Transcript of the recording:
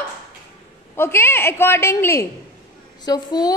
Okay, accordingly. So food.